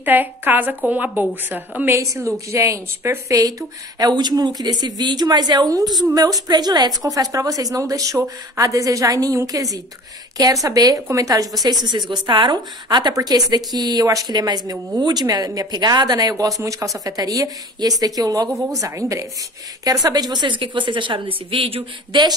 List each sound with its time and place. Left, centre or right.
0.0 s speech: right
1.9 s a woman's voice: right
4.0 s a woman's voice: right
11.1 s a woman's voice: right
11.6 s a woman's voice: right
13.1 s a woman's voice: right
17.7 s speech: right
18.7 s a woman's voice: right
19.8 s speech: right